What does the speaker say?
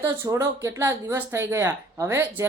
તો છોડો, કેટલા દિવસ થઈ ગયા હવે.